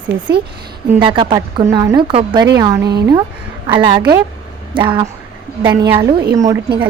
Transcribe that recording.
వేసేసి ఇందాక పట్టుకున్నాను కొబ్బరి, ఆనియన్, అలాగే ధనియాలు, ఈ మూడింటిని.